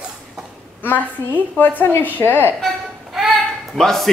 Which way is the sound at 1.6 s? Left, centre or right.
Left.